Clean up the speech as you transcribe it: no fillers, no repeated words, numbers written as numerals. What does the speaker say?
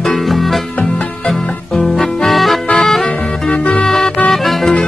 (no speech)